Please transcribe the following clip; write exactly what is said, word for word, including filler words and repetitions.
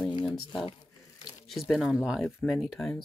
And stuff. She's been on live many times.